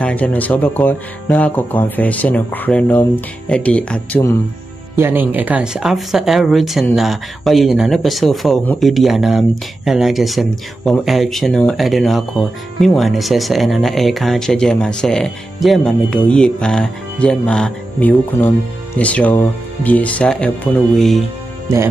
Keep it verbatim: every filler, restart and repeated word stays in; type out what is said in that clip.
Kyerɛ no sɛ wobɛkɔ na wakɔ confess nokorɛ no de atom. Yɛne ɛka sɛ after everything na wayɛ nyinaa no, pɛ sɛ wofa wo ho edi anaa? Ɛna kyerɛ sɛ wɔn ɛretwe no ɛde no akɔ. Meanwhile no, sɛ sɛ ɛna na ɛreka kyerɛ Gyama sɛ, "Gyama, medɔ yie paa. Gyama, meyɛ wo kunu, mesrɛ wo, bie saa ɛpono wei." Na.